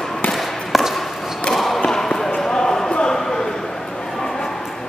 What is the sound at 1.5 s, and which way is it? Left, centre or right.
Basketball bounce, centre.